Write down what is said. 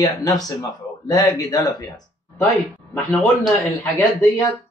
نفس المفعول، لا جدال في هذا. طيب ما إحنا قلنا الحاجات ديت.